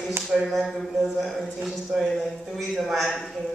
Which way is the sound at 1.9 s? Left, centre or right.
Centre.